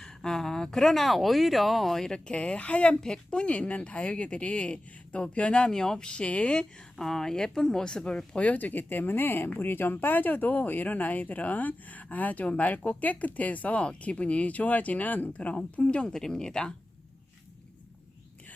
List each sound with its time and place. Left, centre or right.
0.0 s speech: centre
2.1 s speech: centre